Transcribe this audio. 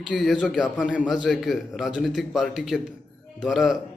कि ये जो ज्ञापन है महज एक राजनीतिक पार्टी के द्वारा।